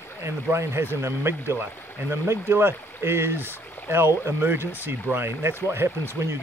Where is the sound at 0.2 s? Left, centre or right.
Right.